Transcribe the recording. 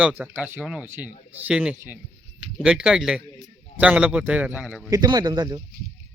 गावचा? काशीगाव नव, शेनी. शेनी. शेनी. गट काढलाय, चांगला पोहतोय का नाही? चांगला. किती मैदान झाले हो?